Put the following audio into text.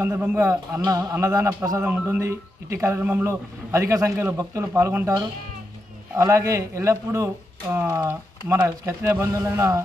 సందర్భంగా అన్నదాన ప్రసాదం ఉంటుంది. ఇట్టి కార్యక్రమంలో అధిక సంఖ్యలో భక్తులు పాల్గొంటారు. అలాగే ఎల్లప్పుడూ మన క్షత్రియ బంధువులైన.